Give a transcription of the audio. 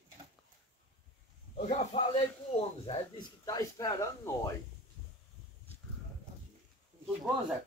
Eu já falei com o homem, Zé. Ele disse que tá esperando nós. Tudo bom, Zé?